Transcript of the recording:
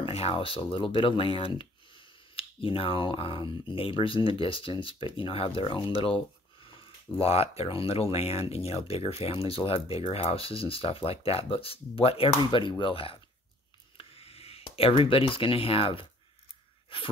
House, a little bit of land, you know, neighbors in the distance, but, you know, have their own little lot, their own little land, and, you know, bigger families will have bigger houses and stuff like that. But what everybody will have, everybody's going to have